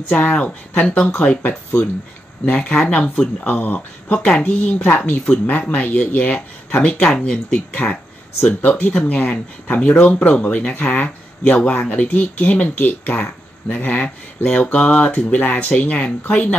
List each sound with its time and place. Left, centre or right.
0.1 s speech: left
5.2 s speech: left
7.1 s speech: centre
7.5 s speech: left